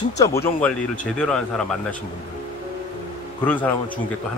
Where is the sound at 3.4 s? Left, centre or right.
Centre.